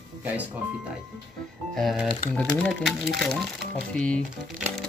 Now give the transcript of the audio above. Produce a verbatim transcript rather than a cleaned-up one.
Guys, coffee tayo. At yung gagawin natin ay ito, coffee.